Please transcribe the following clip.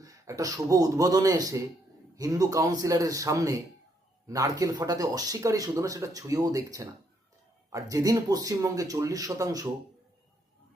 একটা শুভ উদ্বোধনে এসে হিন্দু কাউন্সিলরের সামনে নারকেল ফাটাতে অস্বীকারই শুধু না, সেটা ছুঁয়েও দেখছে না। আর যেদিন পশ্চিমবঙ্গে 40%